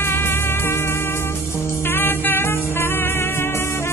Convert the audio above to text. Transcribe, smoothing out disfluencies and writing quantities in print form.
(no speech)